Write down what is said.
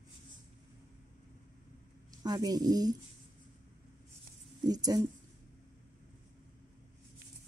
2变1，一针。